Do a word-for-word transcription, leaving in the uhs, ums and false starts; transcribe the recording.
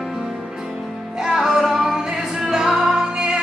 Out on this long.